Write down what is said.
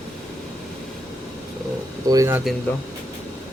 So, putulin natin to.